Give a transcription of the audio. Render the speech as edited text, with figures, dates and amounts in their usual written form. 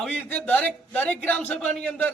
આવી રીતે દરેક દરેક ગ્રામ સભાની અંદર.